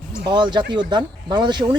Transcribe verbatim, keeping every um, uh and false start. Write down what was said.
ভাওয়াল জাতীয় উদ্যান। বাংলাদেশে।